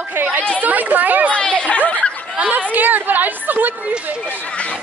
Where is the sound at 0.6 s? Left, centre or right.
Right.